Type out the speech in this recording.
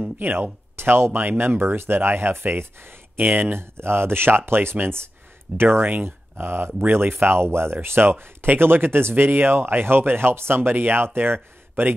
You know, tell my members that I have faith in the shot placements during really foul weather. So take a look at this video. I hope it helps somebody out there. But